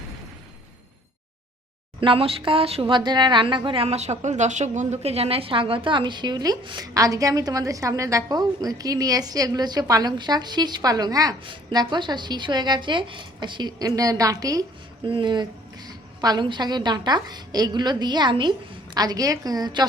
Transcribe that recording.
নমস্কার, সুভদ্রা রান্নাঘরে আমার সকল দর্শক বন্ধুকে জানাই স্বাগত। আমি শিউলি। আজকে আমি তোমাদের সামনে দেখো কি নিয়ে এসেছি। এগুলো হচ্ছে পালং শাক, শীষ পালং। হ্যাঁ দেখো সব শীষ হয়ে গেছে, ডাঁটি, পালং শাকের ডাঁটা। এইগুলো দিয়ে আমি আজকে।